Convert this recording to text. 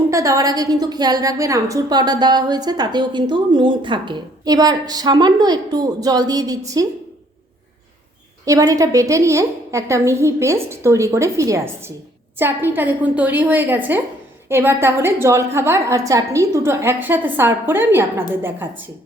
নুনটা দেওয়ার আগে কিন্তু খেয়াল রাখবেন, আমচুর পাউডার দেওয়া হয়েছে, তাতেও কিন্তু নুন থাকে। এবার সামান্য একটু জল দিয়ে দিচ্ছি। এবার এটা বেটে নিয়ে একটা মিহি পেস্ট তৈরি করে ফিরে আসছি। চাটনিটা দেখুন তৈরি হয়ে গেছে। এবার তাহলে জল খাবার আর চাটনি দুটো একসাথে সার্ভ করে আমি আপনাদের দেখাচ্ছি।